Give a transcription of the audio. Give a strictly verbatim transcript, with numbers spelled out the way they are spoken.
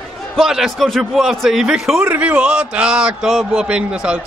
Patrz, jak skoczył po ławce i wykurwił, o tak, to było piękne salto.